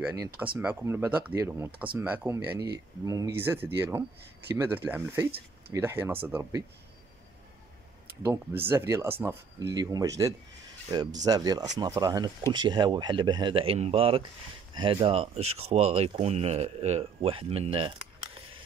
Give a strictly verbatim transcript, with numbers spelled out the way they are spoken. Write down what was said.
يعني نتقاسم معكم المذاق ديالهم ونتقاسم معكم يعني المميزات ديالهم كما درت العام الفايت إلى حين نصد ربي. donc بزاف ديال الأصناف اللي هما جداد، بزاف ديال الأصناف راه هنا كلشي ها هو بحال دابا هذا عين مبارك، هذا je crois غيكون واحد من.